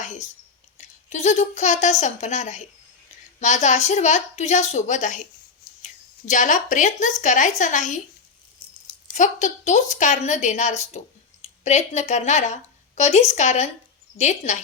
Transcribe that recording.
आहेस. तुझं दुःख आता संपणार आहे. माझा आशीर्वाद तुझ्या सोबत आहे. ज्याला प्रयत्नच करायचा नाही, फक्त तोच कारण देणार असतो. प्रयत्न करणारा कधीच कारण देत नाही.